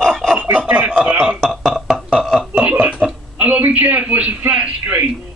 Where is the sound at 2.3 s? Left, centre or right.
Right.